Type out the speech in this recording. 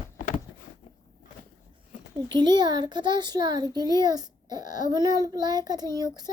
Gülüyor arkadaşlar, gülüyor. Abone olup like atın yoksa.